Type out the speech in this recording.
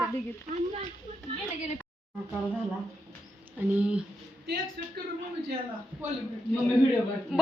आकार झाला आणि मम्मी व्हिडिओ.